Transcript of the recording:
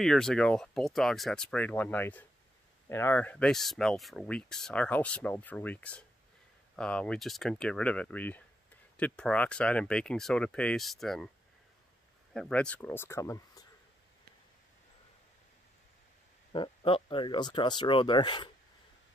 Years ago, both dogs got sprayed one night, and they smelled for weeks. Our house smelled for weeks. We just couldn't get rid of it. We did peroxide and baking soda paste, and that red squirrel's coming. Oh, there he goes across the road there.